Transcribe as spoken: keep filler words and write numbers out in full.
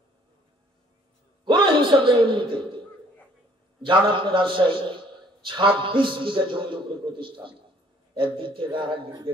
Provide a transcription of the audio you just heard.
কোনো হিসাব নেই। এমনিতে যান আপনি রাজশাহী, ছাব্বিশ বিঘা জমির উপরে প্রতিষ্ঠান, একদিক থেকে আর একদিক।